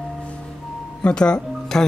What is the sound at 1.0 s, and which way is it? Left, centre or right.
Speech, centre.